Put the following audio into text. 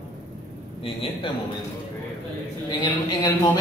En este momento. En el momento.